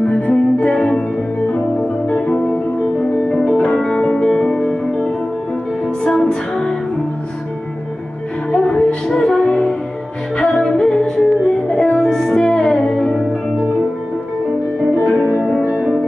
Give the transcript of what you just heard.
Living dead. Sometimes I wish that I had imagined it instead.